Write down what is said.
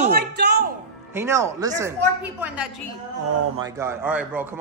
No, I don't. Hey, no, listen. There's 4 people in that Jeep. Oh my God. All right, bro, come